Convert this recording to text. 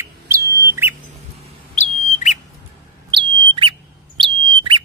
(no speech)